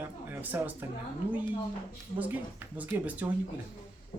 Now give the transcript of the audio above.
все остальне. Ну і мозги, мозги, без цього нікуди.